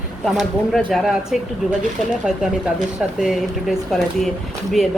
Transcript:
তো আমার বোনরা যারা আছে একটু যোগাযোগ করলে হয়তো আমি তাদের সাথে ইন্ট্রোডিউস করে দিয়ে বিয়ের।